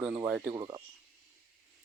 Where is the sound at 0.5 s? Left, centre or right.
Centre.